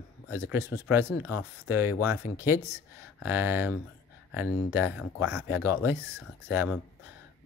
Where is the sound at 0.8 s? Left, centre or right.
Centre.